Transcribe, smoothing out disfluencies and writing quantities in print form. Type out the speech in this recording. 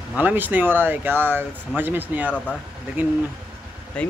मालूम ही नहीं हो रहा है, क्या समझ में नहीं आ रहा था। लेकिन टाइम।